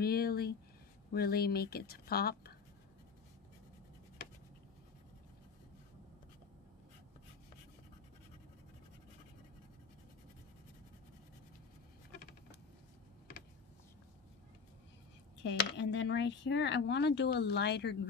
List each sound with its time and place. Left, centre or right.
0.0 s speech: left
15.4 s speech: left